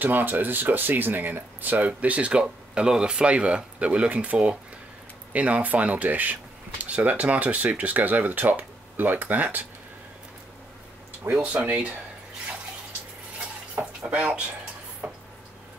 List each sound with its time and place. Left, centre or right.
0.0 s speech: right
11.3 s speech: right
14.0 s speech: centre
15.0 s a sound: right